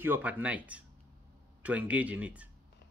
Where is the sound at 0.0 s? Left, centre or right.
Centre.